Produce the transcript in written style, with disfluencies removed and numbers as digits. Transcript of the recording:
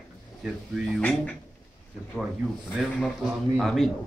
Και του Υιού και του Αγίου Πνεύματος. Αμήν. Αμήν.